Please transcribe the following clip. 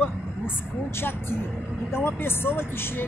Nos conte aqui. Então, a pessoa que chega